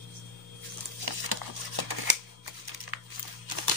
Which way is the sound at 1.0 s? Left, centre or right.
Right.